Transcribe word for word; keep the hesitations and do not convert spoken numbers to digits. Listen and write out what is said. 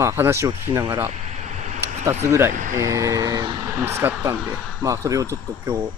まあ、話を聞きながらふたつぐらい、えー、見つかったんで、まあ、それをちょっと今日。